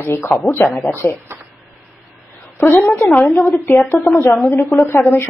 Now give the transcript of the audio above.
এই খবর জানা গেছে। প্রধানমন্ত্রী নরেন্দ্র মোদীর ৭৩তম জন্মদিন উপলক্ষে আগামী।